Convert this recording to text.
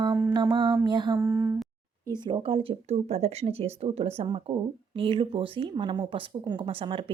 నమామ్యహం. ఈ శ్లోకాలు చెప్తూ ప్రదక్షిణ చేస్తూ తులసమ్మకు నీళ్లు పోసి మనము పసుపు కుంకుమ సమర్పించి.